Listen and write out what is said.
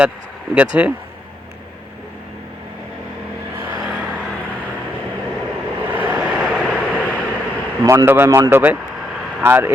গেছে। মণ্ডপে মণ্ডপে। আর।